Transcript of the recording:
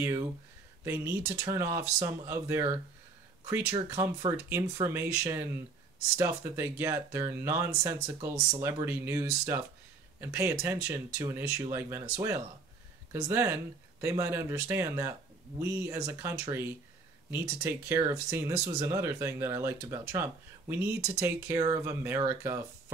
They need to turn off some of their creature comfort information stuff that they get, their nonsensical celebrity news stuff, and pay attention to an issue like Venezuela. Because then they might understand that we as a country need to take care of, seeing this was another thing that I liked about Trump, we need to take care of America.